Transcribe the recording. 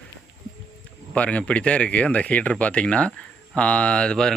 பாருங்கள், இப்படி தான் இருக்குது அந்த ஹீட்டர். பார்த்தீங்கன்னா இது பாருங்கள்.